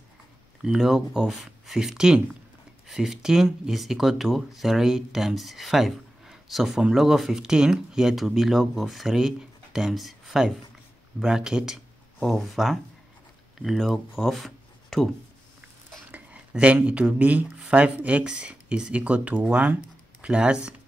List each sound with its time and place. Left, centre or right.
0.6 s speech: centre
16.1 s speech: centre